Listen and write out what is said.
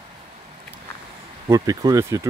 Would be cool if you do.